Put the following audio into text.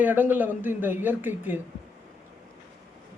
இடங்களில் வந்து இந்த இயற்கைக்கு.